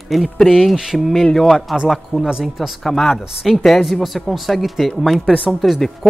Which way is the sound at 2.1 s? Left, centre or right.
Right.